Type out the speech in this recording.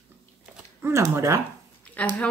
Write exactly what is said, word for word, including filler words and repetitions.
Una mora. Es